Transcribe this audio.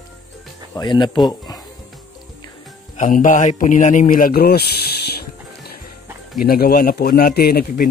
O, ayan na po. Ang bahay po ni Nanay Milagros. Ginagawa na po natin, nagpipinta.